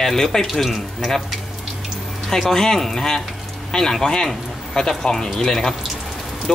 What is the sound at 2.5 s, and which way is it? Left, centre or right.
Speech, centre.